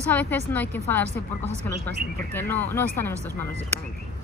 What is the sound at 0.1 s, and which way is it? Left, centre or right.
Speech, centre.